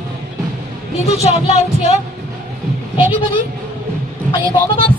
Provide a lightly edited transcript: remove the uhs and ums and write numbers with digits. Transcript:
Neetu Chawla out here. Everybody. और ये warm up आप।